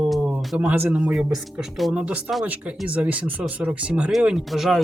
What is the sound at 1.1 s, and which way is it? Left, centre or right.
Speech, centre.